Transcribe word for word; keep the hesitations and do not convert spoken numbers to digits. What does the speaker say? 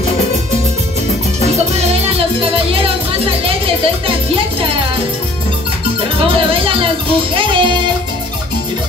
¿Y cómo le bailan los caballeros más alegres de esta fiesta? ¿Cómo le bailan las mujeres?